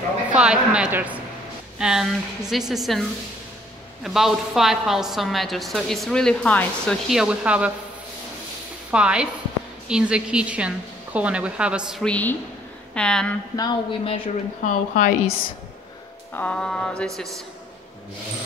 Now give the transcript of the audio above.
5 meters, and this is in about 5 also meters, so it's really high. So here we have a 5, in the kitchen corner we have a 3, and now we're measuring how high is this is.